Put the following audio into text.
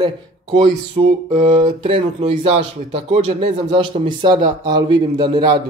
Koji su trenutno izašli. Također ne znam zašto mi sada, ali vidim da ne radi.